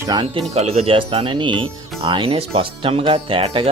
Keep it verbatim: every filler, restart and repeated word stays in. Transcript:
విశ్రాంతిని కలుగజేస్తానని ఆయనే స్పష్టంగా తేటగా.